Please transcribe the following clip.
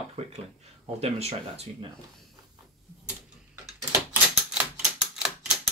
Quickly. I'll demonstrate that to you now.